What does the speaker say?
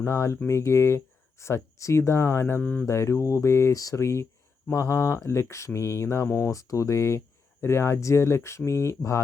ഗുണാത്മികേ സച്ചിദാനന്ദരൂപേ ശ്രീ മഹാലക്ഷ്മി നമോസ്തുതേ. രാജ്യലക്ഷ്മി.